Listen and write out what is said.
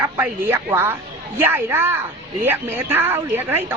ไปเรียกว่ายายร่าเรียกแม่เท้าเรียกไรต่อ